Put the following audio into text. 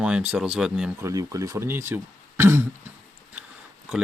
Займаємося розведенням кролів каліфорнійців.